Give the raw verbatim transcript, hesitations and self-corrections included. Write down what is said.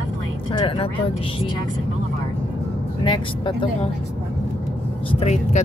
Wala na to, G. Next pa to ha. Straight ka.